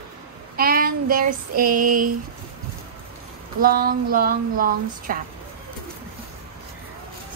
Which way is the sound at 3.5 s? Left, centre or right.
Right.